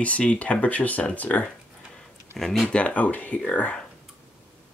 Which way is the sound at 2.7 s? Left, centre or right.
Left.